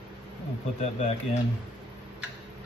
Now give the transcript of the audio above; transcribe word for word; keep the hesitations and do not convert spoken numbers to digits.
We'll put that back in.